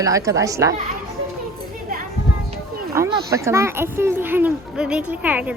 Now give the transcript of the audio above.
Arkadaşlar. Anlat bakalım. Ben Esil hani bebeklik arkadaşım.